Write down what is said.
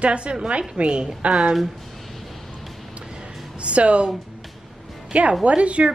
Doesn't like me. So yeah, what is your